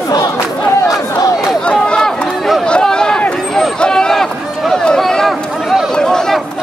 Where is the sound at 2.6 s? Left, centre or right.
Centre.